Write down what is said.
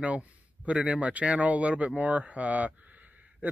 Put it in my channel a little bit more.